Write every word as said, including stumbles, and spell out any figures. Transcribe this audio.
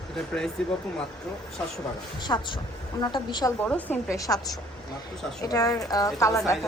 এটা প্রাইস দিব আপু মাত্র সাতশো টাকা। সাতশো। ওনাটা বিশাল বড়, সেম প্রাইস সাতশো। মাত্র সাতশো। এটার কালার দেখা।